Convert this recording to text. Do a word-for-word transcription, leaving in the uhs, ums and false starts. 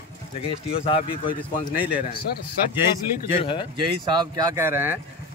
लेकिन S T O साहब भी कोई रिस्पांस नहीं ले रहे हैं। सर, सब पब्लिक जो है, जे ई साहब क्या कह रहे हैं?